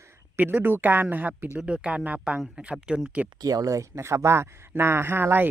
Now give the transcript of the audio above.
ปิดฤดูกาลนะครับ ปิดฤดูกาลนาปังนะครับ จนเก็บเกี่ยวเลยนะครับ ว่านา5ไร่